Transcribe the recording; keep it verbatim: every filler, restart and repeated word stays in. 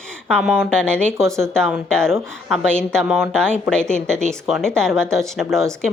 Amount అనేది కొసుతూ ఉంటారు. అబ్బాయి ఇంత అమౌంటా, ఇప్పుడైతే ఇంత తీసుకోండి, తర్వాత వచ్చిన బ్లౌజ్కి.